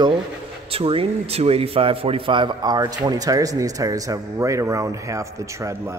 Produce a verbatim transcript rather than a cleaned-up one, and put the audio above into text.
Touring two eighty-five forty-five R twenty tires, and these tires have right around half the tread left.